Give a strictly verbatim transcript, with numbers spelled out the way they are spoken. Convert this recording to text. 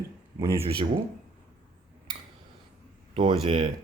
문의 주시고, 또 이제.